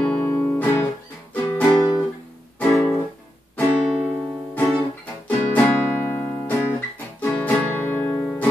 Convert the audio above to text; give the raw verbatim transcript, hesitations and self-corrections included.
(no speech)